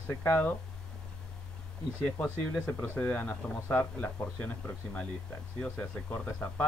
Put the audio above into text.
Secado y si es posible se procede a anastomosar las porciones proximal y distal, ¿sí? O sea, se corta esa